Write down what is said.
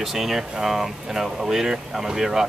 Senior and a leader. I'm going to be a rock.